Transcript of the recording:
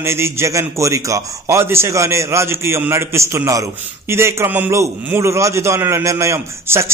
అనేది జగన్ కోరిక. ఆ దిశగానే రాజకీయం నడిపిస్తున్నారు. ఇదే క్రమంలో మూడు రాజధానుల నిర్ణయం.